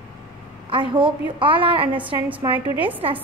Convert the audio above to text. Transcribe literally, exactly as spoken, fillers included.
I hope you all are understands my today's lesson.